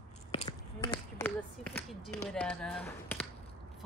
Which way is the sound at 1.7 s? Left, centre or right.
Centre.